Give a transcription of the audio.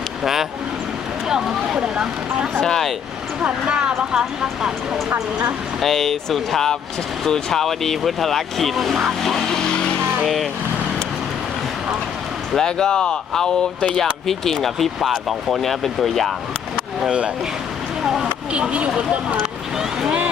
นะ ที่ออกมาพูดอะเนาะ ใช่ ที่พันหน้าปะคะหน้ากากพันนะ ไอสุชาวดีพุทธลักขิต เออ แล้วก็เอาตัวอย่างพี่กิ่งกับพี่ป่าสองคนเนี้ยเป็นตัวอย่างนั่นแหละ กิ่งที่อยู่บนต้นไม้